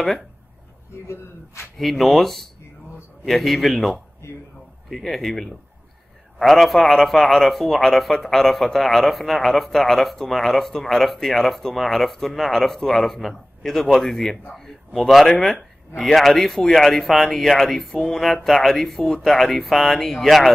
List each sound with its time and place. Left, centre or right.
1.0 s speech: left
1.8 s a man's voice: centre